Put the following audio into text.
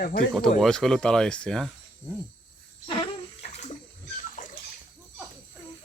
কত বয়স্ক লোক তারা এসছে। হ্যাঁ।